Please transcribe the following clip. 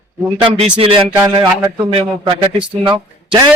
ఉంటాం బీసీలు అన్నట్టు మేము ప్రకటిస్తున్నాం. జై.